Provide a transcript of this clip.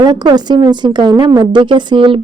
4 ಹಸಿಮೆಣಸಿನ್ಕಾಯಿನ ಮಧ್ಯಕ್ಕೆ ಸೀಳ್.